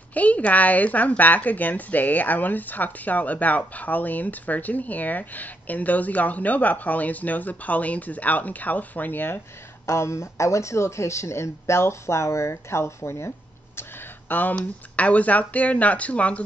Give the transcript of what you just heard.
Hey you guys, I'm back again today. I wanted to talk to y'all about Pauline's Virgin Hair. And those of y'all who know about Pauline's knows that Pauline's is out in California. I went to the location in Bellflower, California. I was out there not too long